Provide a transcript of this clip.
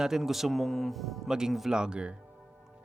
Natin gusto mong maging vlogger.